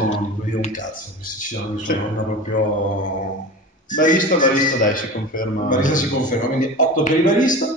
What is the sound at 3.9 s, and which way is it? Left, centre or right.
A man's voice, left.